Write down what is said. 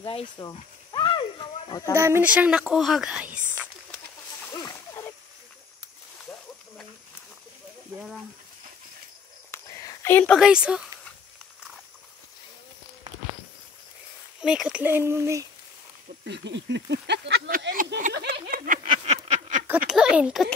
Guys, oh. Oh, Ang dami na siyang nakuha, guys. Diara. Ayun pa, guys, oh. May katlain mo, may. Katlain, katlain.